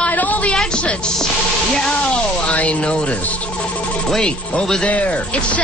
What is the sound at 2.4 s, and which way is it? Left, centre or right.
Speech, left.